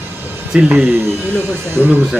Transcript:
Chilli धुलो खुर्सानी। धुलो खुर्सानी।